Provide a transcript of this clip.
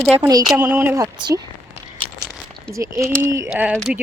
এখন এইটা মনে মনে ভাবছি যে এই ভিডিও।